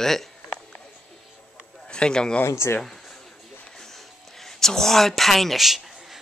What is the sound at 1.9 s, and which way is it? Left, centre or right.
Speech, left.